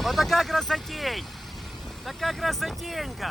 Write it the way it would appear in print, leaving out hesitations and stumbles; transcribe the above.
Отака красотень! Така красотенька!